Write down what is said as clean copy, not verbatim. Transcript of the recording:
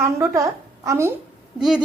কাণ্ডটা আমি দিয়ে।